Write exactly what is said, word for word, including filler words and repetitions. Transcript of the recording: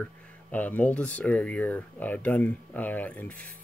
uh, mold is, or you're uh, done uh, in.